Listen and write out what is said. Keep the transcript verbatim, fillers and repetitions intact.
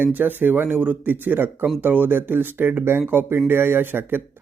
यांच्या सेवानिवृत्तीची रक्कम तळोद्यातील state bank of India या शाखेत.